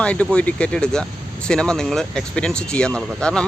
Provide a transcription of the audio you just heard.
ആയിട്ട് പോയി ടിക്കറ്റ് എടുക്കുക, സിനിമ നിങ്ങൾ എക്സ്പീരിയൻസ് ചെയ്യുക എന്നുള്ളത്. കാരണം.